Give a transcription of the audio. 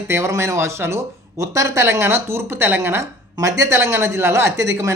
తీవ్రమైన వర్షాలు. ఉత్తర తెలంగాణ, తూర్పు తెలంగాణ, మధ్య తెలంగాణ జిల్లాలో అత్యధికమైన.